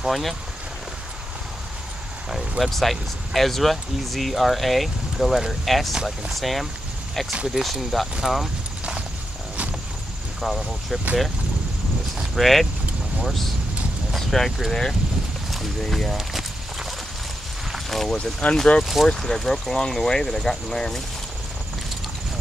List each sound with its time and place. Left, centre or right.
0.0 s speech: centre
2.6 s speech: centre
10.4 s speech: centre
12.4 s speech: centre
14.1 s a sound: centre
14.7 s speech: centre
17.7 s a sound: centre
18.1 s speech: centre